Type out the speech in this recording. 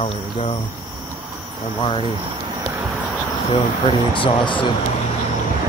Hour to go. I'm already feeling pretty exhausted.